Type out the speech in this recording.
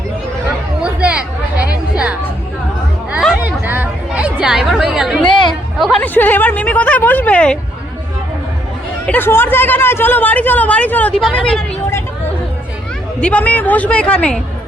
Pose দেখ, শাহেনশাহ। আরে না, এই যা, এবার হয়ে গেল। নে, ওখানে শুয়ে। এবার মিমি কোথায় বসবে? এটা শোয়ার জায়গা নয়। চলো বাড়ি চলো, বাড়ি চলো। দীপা মিমি, ওর একটা পোজ হচ্ছে। দীপা মিমি বসবে এখানে।